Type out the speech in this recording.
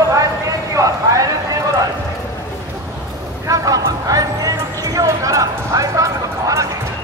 外資系企業は買えるということはですね、皆さんは外資系の企業から海産物を買わなきゃいけない。